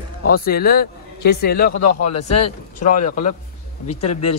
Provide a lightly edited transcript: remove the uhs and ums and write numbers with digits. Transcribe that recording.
Olsanglar, kelsanglar, xudo xolasa chiroyli qilib bitirib berish.